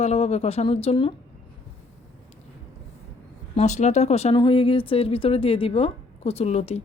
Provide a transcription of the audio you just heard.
ভালোভাবে কষানোর জন্য। মশলাটা কষানো হয়ে গিয়েছে, এর ভিতরে দিয়ে দিব কচুরলতি।